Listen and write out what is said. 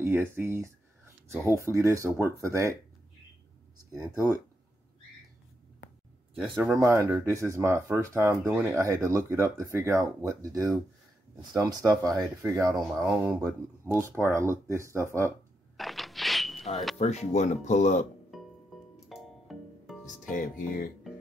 ESCs. So hopefully this will work for that. Let's get into it. Just a reminder, this is my first time doing it. I had to look it up to figure out what to do. And some stuff I had to figure out on my own, but most part I looked this stuff up. All right, first you want to pull up this tab here.